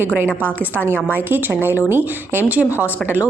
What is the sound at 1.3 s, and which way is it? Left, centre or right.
A woman's voice, right.